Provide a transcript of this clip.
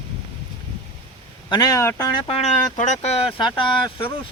અને અટાણે પણ થોડાક સાટા શરૂ.